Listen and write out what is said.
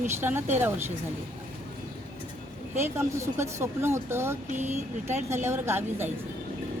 मिस्टरांना 13 वर्ष झाली. हे एक आमचं सुखद स्वप्न होतं की रिटायर्ड झाल्यावर गावी जायचं.